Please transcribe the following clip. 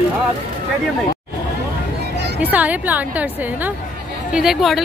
ये सारे प्लांटर्स हैं ना। ये देख बॉटल।